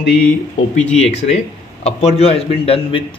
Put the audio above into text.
The OPG X-ray, upper jaw has been done with